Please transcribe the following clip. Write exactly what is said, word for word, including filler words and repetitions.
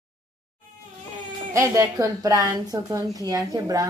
Ed ecco il pranzo con Tia che brava.